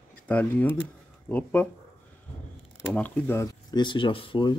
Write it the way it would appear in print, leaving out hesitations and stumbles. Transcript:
Tá lindo. Opa. Tomar cuidado. Esse já foi.